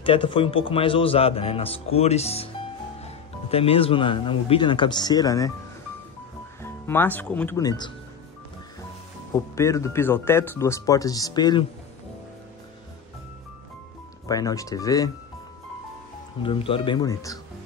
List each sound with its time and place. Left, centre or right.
0.0 s speech: centre
6.6 s speech: centre
9.3 s speech: centre
14.2 s speech: centre
16.4 s speech: centre